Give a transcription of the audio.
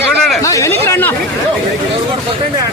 వెనక్కి రండి.